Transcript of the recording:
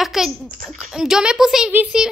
Es que yo me puse invisible.